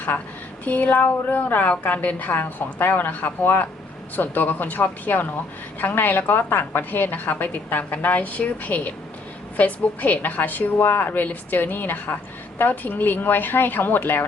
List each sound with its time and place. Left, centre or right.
0.6 s a woman's voice: left